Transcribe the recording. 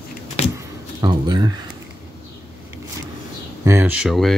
Out there. And Shohei.